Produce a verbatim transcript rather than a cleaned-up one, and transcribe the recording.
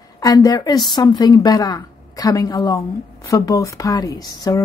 And there is something better coming along for both parties. So.